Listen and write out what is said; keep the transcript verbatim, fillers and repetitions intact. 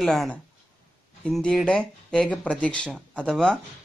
ആണ് ഇന്ത്യയുടെ ഏക പ്രതീക്ഷ അഥവാ.